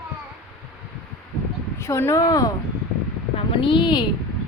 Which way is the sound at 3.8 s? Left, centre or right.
Left.